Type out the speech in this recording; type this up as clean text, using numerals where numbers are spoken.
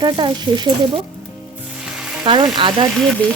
আদাটা শেষে দেব, কারণ আদা দিয়ে বেশ।